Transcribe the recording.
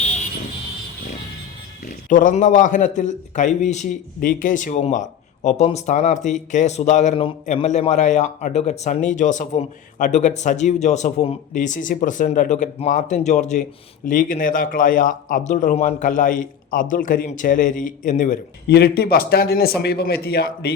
തുറന്ന വാഹനത്തിൽ കൈവീശി DK Shivakumar. ഒപ്പം സ്ഥാനാർത്ഥി K സുധാകരനും MLA-മാരായ അഡ്വക്കേറ്റ് സണ്ണി ജോസഫും അഡ്വക്കേറ്റ് സജീവ് ജോസഫും DCC president advocate Martin George, league നേതാക്കളായ അബ്ദുൾ റഹ്മാൻ കല്ലായി, അബ്ദുൾ കരീം ചേലേരി എന്നിവരും. ഇരിട്ടി ബസ് സ്റ്റാൻഡിന് സമീപമെത്തിയ ഡി.